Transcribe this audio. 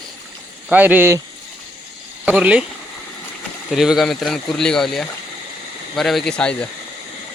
काय रे कुर्ली? तरी बघा मित्रांनो, कुर्ली गावली आहे. बऱ्यापैकी साईज आहे.